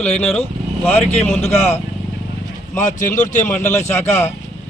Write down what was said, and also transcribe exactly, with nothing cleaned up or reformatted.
అయినారు. వారికి ముందుగా మా చందుర్తి మండల శాఖ.